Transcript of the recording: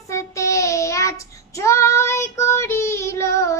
আজ জয় করিল।